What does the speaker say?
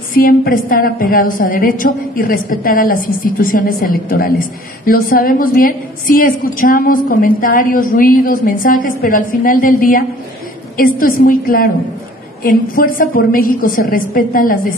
Siempre estar apegados a derecho y respetar a las instituciones electorales. Lo sabemos bien, sí escuchamos comentarios, ruidos, mensajes, pero al final del día esto es muy claro. En Fuerza por México se respetan las decisiones.